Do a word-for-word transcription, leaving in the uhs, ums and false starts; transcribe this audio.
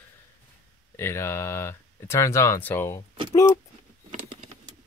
It uh it turns on, so bloop.